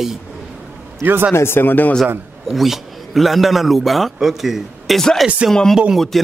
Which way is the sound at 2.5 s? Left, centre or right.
Centre.